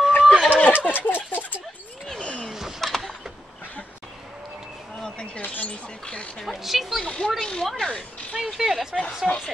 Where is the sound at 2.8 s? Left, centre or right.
Centre.